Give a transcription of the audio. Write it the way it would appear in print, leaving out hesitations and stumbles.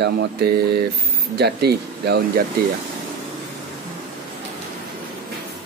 Motif jati, daun jati ya.